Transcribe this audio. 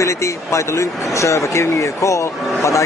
By the Lync server giving me a call, but I